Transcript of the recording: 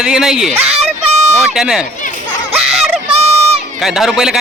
नाही मोठ्यानं काय 10 रुपयाला काय?